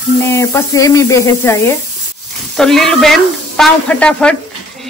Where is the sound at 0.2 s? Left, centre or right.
Centre.